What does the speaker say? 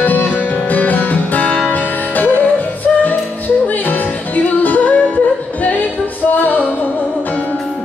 When you find your wings, you learn to take the fall.